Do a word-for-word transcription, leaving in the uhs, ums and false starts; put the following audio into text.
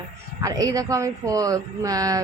আর এই দেখো আমি।